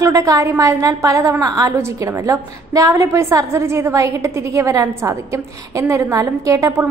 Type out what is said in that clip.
കാര്യമായതിനാൽ പലതവണ ആലോചിക്കണമല്ലോ. രാവിലെ പോയി സർജറി ചെയ്ത് വൈകിട്ട് തിരികെ വരാൻ സാധിക്കും. എന്നിരുന്നാലും കേട്ടപ്പോൾ.